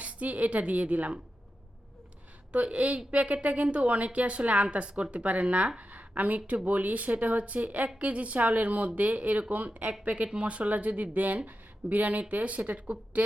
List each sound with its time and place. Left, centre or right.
0.0 s a woman's voice: right
2.5 s a woman's voice: right